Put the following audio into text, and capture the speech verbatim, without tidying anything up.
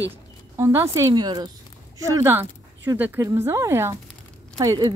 Ondan sevmiyoruz. Şuradan. Şurada kırmızı var ya. Hayır, öbür.